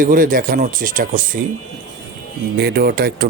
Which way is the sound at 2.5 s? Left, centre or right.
Right.